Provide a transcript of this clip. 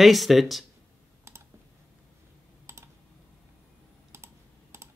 Paste it.